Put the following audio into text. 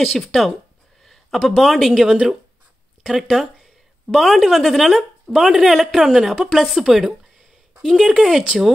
Shift ஆகும். அப்போ bond இங்கே வந்துடும். கரெக்டாக? பாண்டு வந்ததுனால பாண்டுனா எலக்ட்ரான் தானே, அப்போ ப்ளஸ் போயிடும். இங்கே இருக்க ஹெச்சும்.